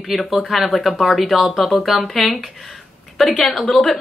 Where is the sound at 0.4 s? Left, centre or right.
Centre.